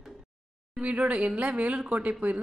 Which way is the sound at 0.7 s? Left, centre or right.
Right.